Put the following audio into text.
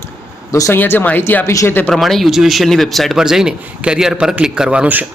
દોસ્તો, અહીંયા જે માહિતી આપી છે તે પ્રમાણે યુજીવીસીએલની વેબસાઇટ પર જઈને કેરિયર પર ક્લિક કરવાનું છે.